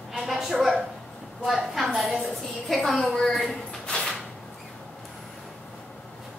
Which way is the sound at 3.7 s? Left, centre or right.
Centre.